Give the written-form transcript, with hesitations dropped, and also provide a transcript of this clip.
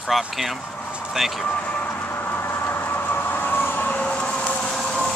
Cropcam. Thank you.